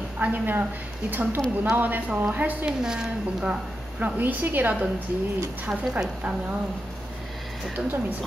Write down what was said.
아니면 이 전통문화원에서 할 수 있는 뭔가 그런 의식이라든지 자세가 있다면 어떤 점이 있을까요?